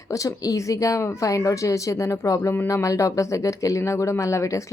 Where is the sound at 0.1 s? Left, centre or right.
Left.